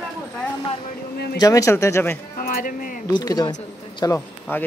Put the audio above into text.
होता है हम मारवाड़ियों में जमे चलते हैं, जमे हमारे में दूध के जमे। चलो आगे।